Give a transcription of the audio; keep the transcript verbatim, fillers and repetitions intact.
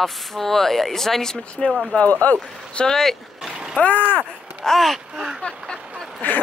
Ze zijn iets met sneeuw aan het bouwen. Oh, sorry. Ah, ah.